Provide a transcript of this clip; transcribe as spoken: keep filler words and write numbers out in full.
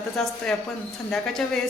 असतोय आपण संध्याकाळच्या वेळेस.